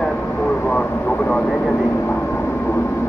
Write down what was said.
Perc múlva jobbra a negyedik állásról.